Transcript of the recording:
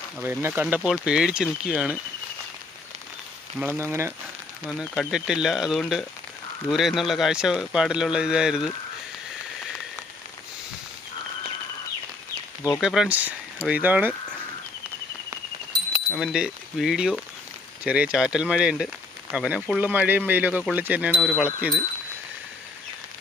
അപ്പോൾ എന്നെ കണ്ടപ്പോൾ പേടിച്ച് നിൽക്കുകയാണ്. നമ്മളൊന്നും അങ്ങനെ വന്ന് കണ്ടിട്ടില്ല, അതുകൊണ്ട് ദൂരെ നിന്നുള്ള കാഴ്ചപ്പാടിലുള്ള ഇതായിരുന്നു. അപ്പോൾ ഓക്കെ ഫ്രണ്ട്സ്, അപ്പോൾ ഇതാണ് അവന്റെ വീഡിയോ. ചെറിയ ചാറ്റൽ മഴയുണ്ട്. അവനെ ഫുള്ള് മഴയും വെയിലൊക്കെ കൊള്ളിച്ച് തന്നെയാണ് അവർ വളർത്തിയത്.